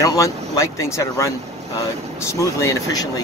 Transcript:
They don't like things that are run smoothly and efficiently.